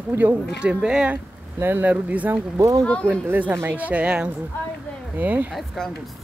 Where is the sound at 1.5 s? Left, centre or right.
Right.